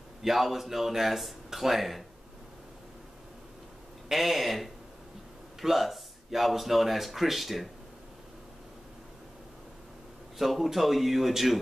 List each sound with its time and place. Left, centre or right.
0.2 s speech: centre
4.1 s speech: centre
10.4 s speech: centre